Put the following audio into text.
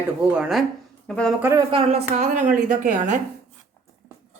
പോവുകയാണ്. അപ്പോൾ നമുക്ക് കറി വെക്കാനുള്ള സാധനങ്ങൾ ഇതൊക്കെയാണ്.